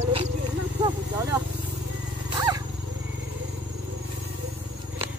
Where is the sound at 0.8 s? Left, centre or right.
Centre.